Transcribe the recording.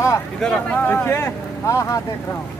इधर देखिए। हाँ हाँ, देख रहा हूँ।